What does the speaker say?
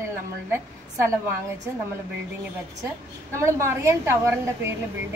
നമ്മളുടെ സ്ഥലം വാങ്ങിച്ച് നമ്മൾ ബിൽഡിങ് വെച്ച് നമ്മൾ മറിയൻ ടവറിന്റെ പേരിൽ ബിൽഡിംഗ്.